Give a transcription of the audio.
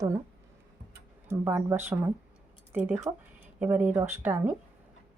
না বাটবার সময়। তো দেখো, এবার এই রসটা আমি